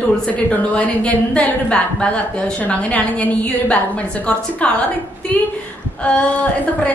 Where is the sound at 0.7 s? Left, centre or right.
Centre.